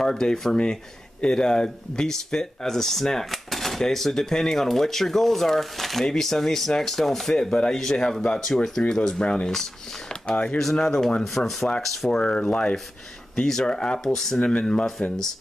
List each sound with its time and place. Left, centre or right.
0.0 s speech: centre
10.0 s a sound: left
10.6 s speech: centre
12.1 s speech: left
14.0 s speech: centre
14.4 s speech: left